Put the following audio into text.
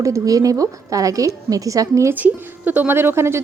ধুয়ে নেব। তার আগে মেথি শাক নিয়েছি। তো তোমাদের ওখানে যদি